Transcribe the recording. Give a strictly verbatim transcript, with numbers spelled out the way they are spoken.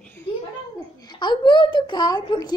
अब तू खा।